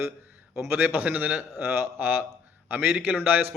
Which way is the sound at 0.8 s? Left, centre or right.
Right.